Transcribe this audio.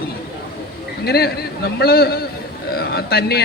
അങ്ങനെ നമ്മൾ തന്നെ.